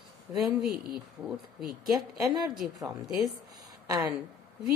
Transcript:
When we eat food, we get energy from this and we